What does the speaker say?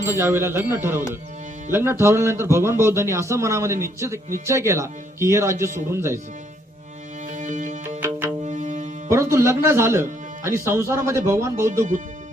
ज्या वेळेला लग्न ठरवलं, लग्न ठरवल्यानंतर भगवान बौद्धांनी असं मनामध्ये निश्चय निश्चय केला की हे राज्य सोडून जायचं. परंतु लग्न झालं आणि संसारामध्ये भगवान बौद्ध.